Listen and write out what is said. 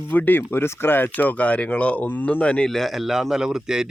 എവിടെയും ഒരു സ്ക്രാച്ചോ കാര്യങ്ങളോ ഒന്നും തന്നെ ഇല്ല. എല്ലാം നല്ല വൃത്തിയായിട്ട്.